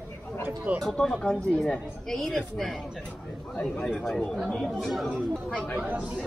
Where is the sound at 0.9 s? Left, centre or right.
Centre.